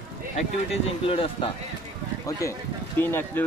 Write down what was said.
Activities include आसता. Okay, तीन activities.